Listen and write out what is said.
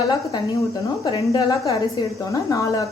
அலாக்கு தண்ணி ஊற்றணும். இப்போ 2 அலாக்கு அரிசி எடுத்தோம்னா 4